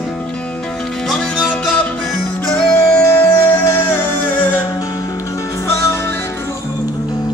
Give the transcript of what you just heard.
Running out that building. If I only could.